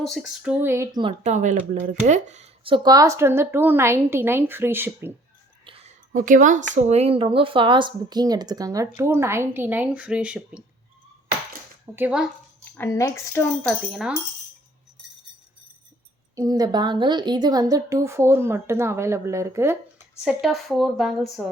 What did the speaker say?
2628 மட்டும் அவைலபிள் இருக்குது. So cost வந்து 299 ஃப்ரீ ஷிப்பிங், ஓகேவா? ஸோ வேணுன்றவங்க ஃபாஸ்ட் புக்கிங் எடுத்துக்கோங்க. 299 ஃப்ரீ ஷிப்பிங், ஓகேவா? And next one பார்த்தீங்கன்னா இந்த பேங்கிள். இது வந்து 24 மட்டும்தான் அவைலபிள் இருக்குது. Set of four bangles.